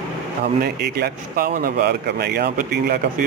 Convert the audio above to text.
हमने 1,57,000 करना है। यहाँ पे 3,80,000।